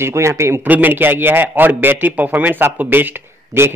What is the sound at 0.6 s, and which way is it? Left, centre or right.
A man's voice, right.